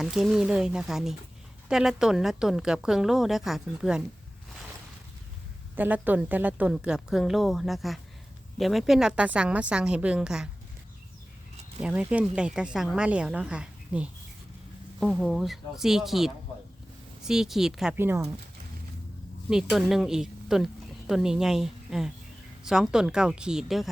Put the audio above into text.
ารเคมีเลยนะคะ นี่ แต่ละต้นละต้นเกือบครึ่งโลเด้อค่ะเพื่อนๆแต่ละต้นแต่ละต้นเกือบครึ่งโลนะคะ เดี๋ยวแม่เพ่นเอาตาสั่งมาสั่งให้เบิ่งค่ะ เดี๋ยวแม่เพ่นได้ตาสั่งมาแล้วเนาะค่ะ นี่ โอ้โห4 ขีด4 ขีดค่ะพี่น้อง นี่ต้นหนึ่งอีกต้นนี้ใหญ่สองต้น9 ขีดเด้อค่ะ